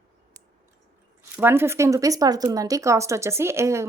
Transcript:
115 rupees పడుతుందండి cost వచ్చేసి.